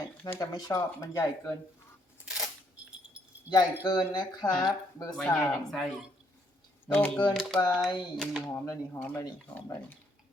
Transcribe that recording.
น่าจะไม่ชอบมันใหญ่เกิน ใหญ่เกินนะครับ เบอร์ ไว้ใหญ่ 3 จังไส้ โตเกินไปนี่หอมแล้วนี่หอมแล้วนี่หอมแล้วนี่